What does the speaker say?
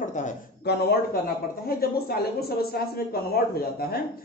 पड़ता है, कन्वर्ट करना पड़ता है। जब वो सॉल्युबल सबस्टांस में कन्वर्ट हो जाता है।